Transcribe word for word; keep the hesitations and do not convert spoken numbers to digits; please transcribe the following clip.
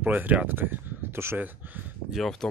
Грядкой. То, что я дело в том,